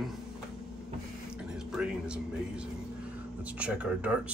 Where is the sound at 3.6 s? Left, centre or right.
Centre.